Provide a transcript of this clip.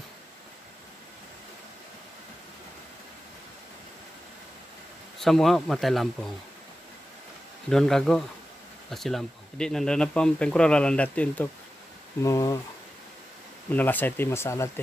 Semua matai lampung. Iduan kagu, lasi lampung. Jadi nandad nopo om poingkuro ralan dati untuk manalasai ti masalah ti.